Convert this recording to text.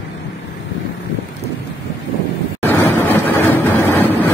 (no speech)